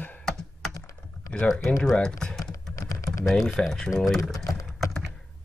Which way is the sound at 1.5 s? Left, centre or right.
Centre.